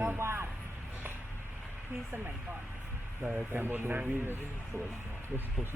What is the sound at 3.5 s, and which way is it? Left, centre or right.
Speech, right.